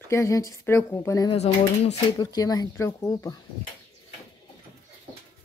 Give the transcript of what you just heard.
Porque a gente se preocupa, né, meus amores? Não sei porquê, mas a gente preocupa.